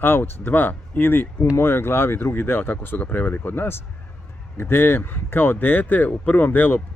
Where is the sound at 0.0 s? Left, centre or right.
Left.